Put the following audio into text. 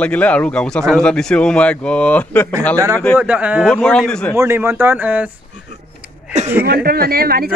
লাগিলে আৰু গামোচা চামোচা দিছে, oh my God, ভাল লাগিলে দেই। বহুত মৰম দিছে। মোৰ নিমন্ত্ৰণ। নিমন্ত্ৰণ মানে মানি।